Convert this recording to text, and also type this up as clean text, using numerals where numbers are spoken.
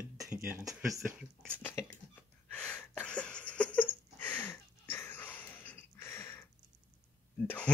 To get into specifics there. Don't.